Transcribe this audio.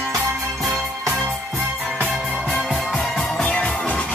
(no speech)